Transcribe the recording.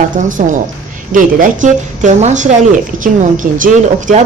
Sonu. Qeyd edək ki, Telman Şirəliyev 2012-ci il oktyabr.